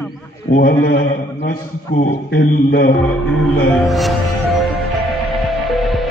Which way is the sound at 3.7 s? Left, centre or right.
Centre.